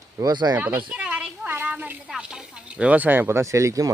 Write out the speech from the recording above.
விவசாயம் அப்போ தான் வரைக்கும் வராம இருந்துட்டு அப்புறம் விவசாயம் அப்போ தான் செழிக்கும்.